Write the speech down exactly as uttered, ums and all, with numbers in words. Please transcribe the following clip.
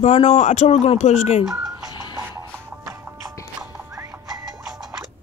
But I know I told her we're gonna play this game.